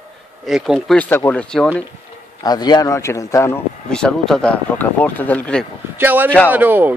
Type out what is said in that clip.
E con questa collezione Adriano Celentano vi saluta da Roccaforte del Greco. Ciao Adriano! Ciao.